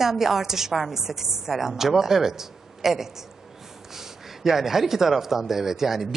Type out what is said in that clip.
Bir artış var mı istatistiksel anlamda? Cevap evet. Evet. Yani her iki taraftan da evet. Yani.